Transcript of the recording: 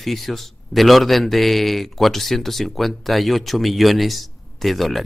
Del orden de 458 millones de dólares.